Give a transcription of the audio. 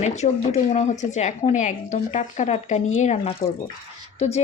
চোখ দুটো মনে হচ্ছে যে এখনই একদম টাটকা টাটকা নিয়ে রান্না করব। তো যে।